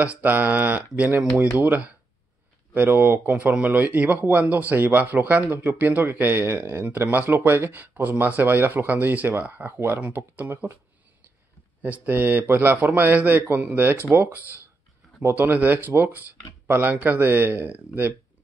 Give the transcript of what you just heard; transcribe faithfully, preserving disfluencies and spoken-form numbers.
Está, viene muy dura, pero conforme lo iba jugando se iba aflojando. Yo pienso que, que entre más lo juegue, pues más se va a ir aflojando y se va a jugar un poquito mejor. Este, pues la forma es de, de Xbox, botones de Xbox, palancas de, de